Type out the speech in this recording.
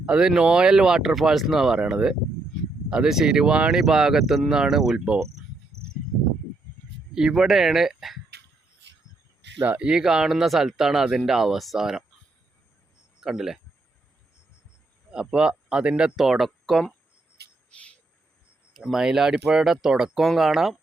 അത് Noel waterfalls എന്നാണ് പറയണത്. അത് ശിരുവാണി ഭാഗത്തു നിന്നാണ് ഉത്ഭവം. ഇവിടെയാണ് ഈ കാണുന്ന സ്ഥലത്താണ് അതിന്റെ അവസാനം. കണ്ടില്ലേ? അപ്പോൾ അതിന്റെ തുടക്കം, മയിലാടിപ്പുഴയുടെ തുടക്കവും കാണാം.